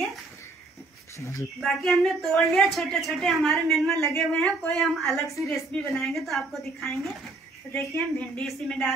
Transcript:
बाकी हमने तोड़ लिया, छोटे छोटे हमारे मेनुआ लगे हुए हैं। कोई हम अलग सी रेसिपी बनाएंगे तो आपको दिखाएंगे। तो देखिए हम भिंडी इसी में डाल।